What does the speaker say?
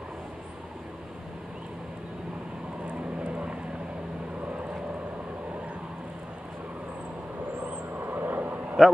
That